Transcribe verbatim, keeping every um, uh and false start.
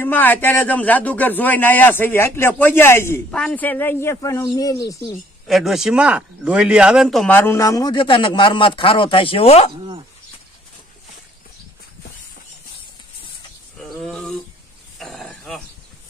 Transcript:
માં અત્યારે જમ જાદુગર જોઈને આયા છે એટલે પગ્યા હજી. પાંચસે લઈ ગયો પણ હું મેલીશ નહીં. એ ડોશીમાં ડોયલી આવે ને તો મારું નામ ન દેતા, ને માર માથ ખારો થાય છે હો.